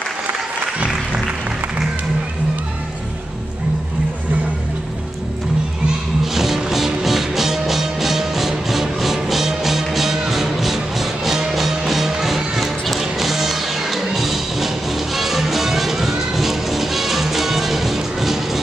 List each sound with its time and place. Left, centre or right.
6.3 s music: centre